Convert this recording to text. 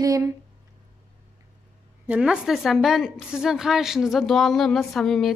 Ya nasıl desem, ben sizin karşınıza doğallığımla, samimiyetimle.